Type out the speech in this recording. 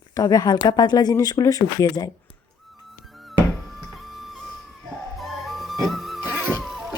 তবে হালকা পাতলা জিনিসগুলো শুকিয়ে যায়।